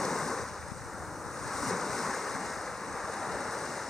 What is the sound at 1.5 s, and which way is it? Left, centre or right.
Waves, centre.